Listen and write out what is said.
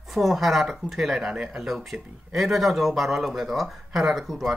Form header တစ်ခုထည့်လိုက်တာနဲ့အလုပ်ဖြစ်ပြီ။အဲအတွက်ကြောင့်ကျွန်တော်ဘာတော့လုပ်မလဲဆိုတော့ header တစ်ခုသွား